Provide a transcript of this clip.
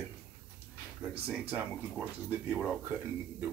But at the same time, we can cross this lip here without cutting the